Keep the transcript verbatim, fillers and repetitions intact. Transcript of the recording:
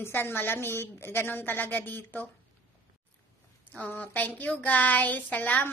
Minsan malamig, ganun talaga dito. Oh, thank you guys. Salamat.